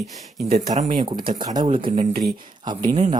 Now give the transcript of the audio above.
இந்த திறமையை கொடுத்த கடவுளுக்கு நன்றி அப்படின்னு.